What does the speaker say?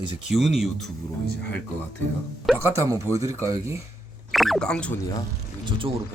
이제 기훈이 유튜브로 이제 할 것 같아요. 바깥에 한번 보여드릴까요, 여기? 여기 깡촌이야. 저쪽으로.